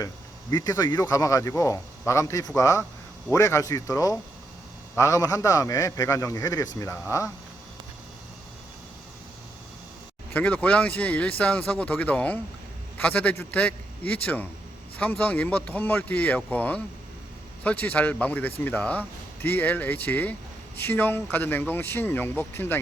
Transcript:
밑에서 위로 감아가지고 마감 테이프가 오래 갈 수 있도록 마감을 한 다음에 배관 정리해 드리겠습니다. 경기도 고양시 일산 서구 덕이동 다세대 주택 2층 삼성 인버터 홈멀티 에어컨 설치 잘 마무리됐습니다. DLH 신용가전냉동 신용복 팀장.